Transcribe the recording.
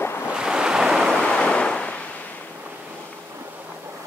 (no speech)